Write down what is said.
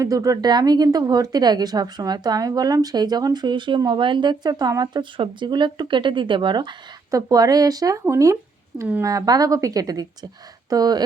দুটো ড্রামই কিন্তু ভর্তি রাখি সব সময়। তো আমি বললাম সেই যখন শুয়ে শুয়ে মোবাইল দেখছো, তো আমার তো সবজিগুলো একটু কেটে দিতে পারো। তো পরে এসে উনি বাঁধাকপি কেটে দিচ্ছে। তো।